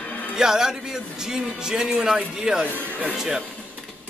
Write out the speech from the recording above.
Yeah, that'd be a genuine idea, Chip.